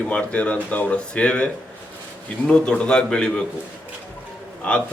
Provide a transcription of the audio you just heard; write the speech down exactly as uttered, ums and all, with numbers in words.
ಮಾಡ್ತಾ ಇರೋಂಥ ಅವರ ಸೇವೆ ಇನ್ನೂ ದೊಡ್ಡದಾಗಿ ಬೆಳಿಬೇಕು. ಆ.